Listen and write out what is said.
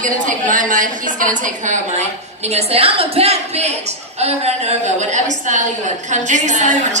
You're gonna take my mic, he's gonna take her mic, and you're gonna say, "I'm a bad bitch," over and over, whatever style you want, country style. Any style you want.